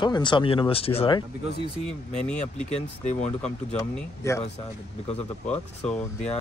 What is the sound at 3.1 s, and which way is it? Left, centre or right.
Speech, left.